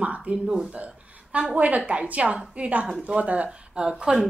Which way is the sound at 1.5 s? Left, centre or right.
Right.